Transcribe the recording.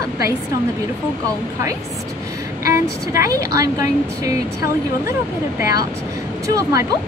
based on the beautiful Gold Coast. And today I'm going to tell you a little bit about two of my books.